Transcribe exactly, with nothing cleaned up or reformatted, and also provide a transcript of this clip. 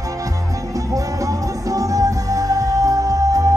Fueron su